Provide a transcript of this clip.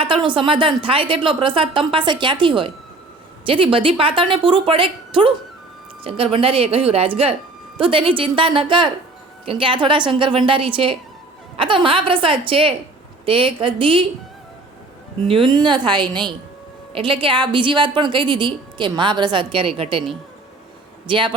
પાતળનું સમાધાન થાય તેટલો પ્રસાદ તમ પાસે ક્યાંથી હોય, જેથી બધી પાતળને પૂરું પડે થોડું? શંકર ભંડારીએ કહ્યું, રાજગર, તું તેની ચિંતા ન કર, કેમ કે આ થોડા શંકર ભંડારી છે, આ તો મહાપ્રસાદ છે, તે કદી ન્યૂન થાય નહીં. એટલે કે આ બીજી વાત પણ કહી દીધી કે મહાપ્રસાદ ક્યારેય ઘટે નહીં. જે.